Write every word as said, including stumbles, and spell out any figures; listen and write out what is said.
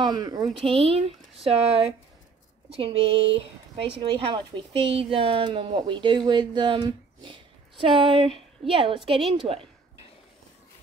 Um, routine. So it's gonna be basically how much we feed them and what we do with them. So yeah, let's get into it.